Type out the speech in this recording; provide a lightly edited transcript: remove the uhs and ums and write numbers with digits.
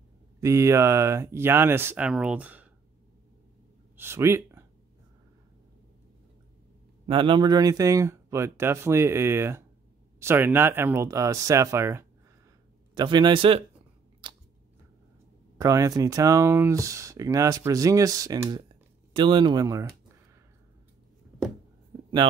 The Giannis Emerald. Sweet. Not numbered or anything, but definitely a... Sorry, not Emerald, Sapphire. Definitely a nice hit. Karl Anthony Towns, Ignas Porzingis, and Dylan Windler. Now,